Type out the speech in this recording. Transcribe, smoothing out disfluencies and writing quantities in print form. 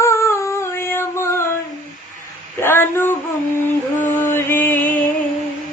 আমার প্রাণ বন্ধু রে।